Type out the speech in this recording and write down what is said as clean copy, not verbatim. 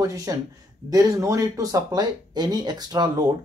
Position, there is no need to supply any extra load.